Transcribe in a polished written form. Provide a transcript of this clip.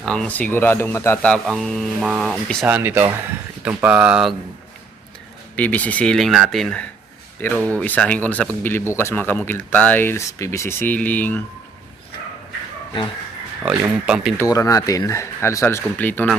Ang siguradong ang maumpisahan nito, itong pag PVC ceiling natin. Pero isahin ko na sa pagbili bukas, mga kamukil, tiles, PVC ceiling. Oh, yung pangpintura natin, halos-halos kumpleto na.